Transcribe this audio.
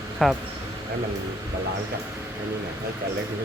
ครับ ให้มัน balance กับไอ้นี่หน่อยให้แกนเล็กมัน